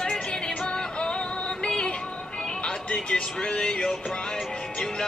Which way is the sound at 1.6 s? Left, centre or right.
Left.